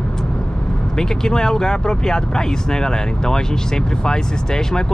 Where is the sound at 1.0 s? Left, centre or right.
Centre.